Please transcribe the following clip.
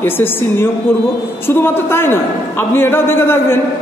SSC নিয়োগ করব। শুধুমাত্র তাই নয়, আপনি এটাও দেখে থাকবেন।